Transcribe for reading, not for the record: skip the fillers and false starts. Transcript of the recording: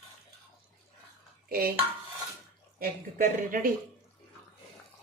Okay, egg curry ready.